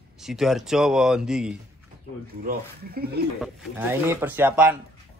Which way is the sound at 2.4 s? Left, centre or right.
Right.